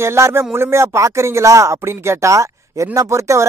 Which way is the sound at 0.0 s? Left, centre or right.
Right.